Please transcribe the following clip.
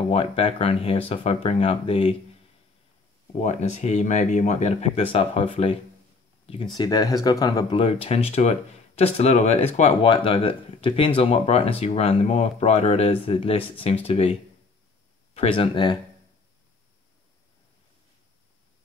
White background here, so if I bring up the whiteness here, maybe you might be able to pick this up, hopefully. You can see that it has got kind of a blue tinge to it, just a little bit. It's quite white though, but depends on what brightness you run. The more brighter it is, the less it seems to be present there.